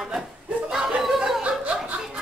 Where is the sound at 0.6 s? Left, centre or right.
Centre.